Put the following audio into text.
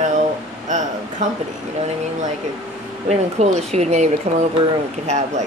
Company, you know what I mean? Like, it would have been cool if she would have been able to come over and we could have, like,